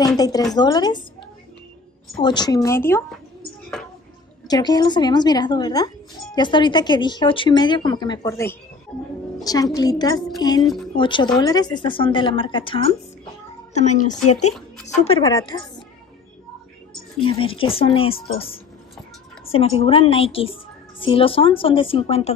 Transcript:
$33, 8 y medio. Creo que ya los habíamos mirado, ¿verdad? Ya hasta ahorita que dije 8 y medio, como que me acordé. Chanclitas en $8. Estas son de la marca Toms. Tamaño 7. Súper baratas. Y a ver, ¿qué son estos? Se me figuran Nikes. Si lo son, son de $50.